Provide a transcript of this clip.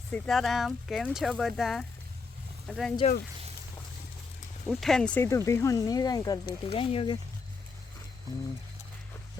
સીતારામ, કેમ છો બધા? રંજો ઉઠે ને સીધું ભીહું નિર્ણય કરી દીધી, ક્યાં યોગેશ?